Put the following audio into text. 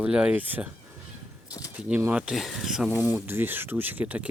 Являється піднімати самому дві штучки такі.